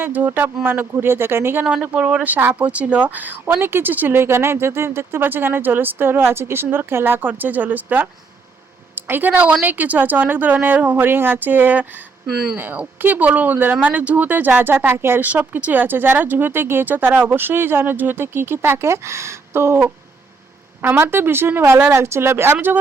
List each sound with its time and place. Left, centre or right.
0.0 s speech: right
1.6 s a woman's voice: centre
12.2 s speech: centre
12.5 s speech: right
15.3 s speech: right